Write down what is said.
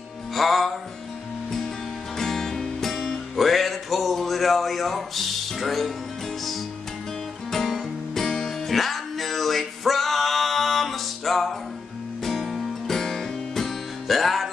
Heart, where they pulled at all your strings. And I knew it from the start that I'd